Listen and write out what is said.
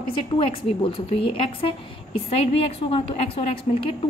इसे 2x भी बोल सकते हो, ये x है, इस साइड भी x होगा, तो x और x मिलके 2।